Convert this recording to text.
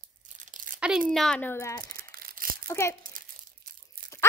I did not know that. Okay.